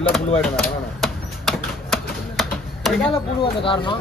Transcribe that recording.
புழுவாயிடும். எதால புழு வந்த காரணம்?